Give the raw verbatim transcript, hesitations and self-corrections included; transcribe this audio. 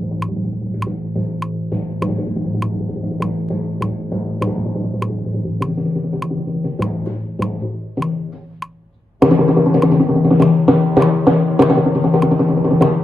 (no speech)